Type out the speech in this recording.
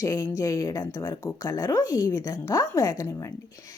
Change అయ్యేటంత వరకు colour ఈ విధంగా వేగనివ్వండి.